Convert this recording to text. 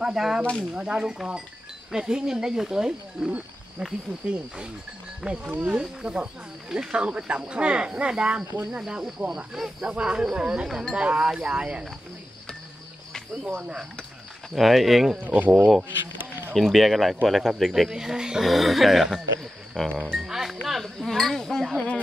ป้าดาบ้านเหนือดาลูกกอบ แม่พริกนี่ได้อยู่ตัว แม่พริกอยู่ติ้ง แม่สีแล้วก็ เอาไปตำข้าว หน้าดามคนหน้าดาอุกอบอ่ะ แล้วว่า ตายายอ่ะ ไม่มอนอ่ะ ไอ้เองโอ้โห กินเบียร์กันหลายขวดแล้วครับเด็กๆโอ้ไม่ใช่เหรอ อ๋อ